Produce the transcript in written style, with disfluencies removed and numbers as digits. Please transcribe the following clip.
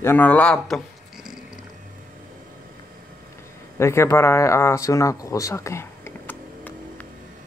Ya no la laptop. Es que para hacer una cosa que.